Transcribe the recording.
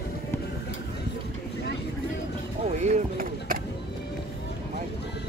Oh,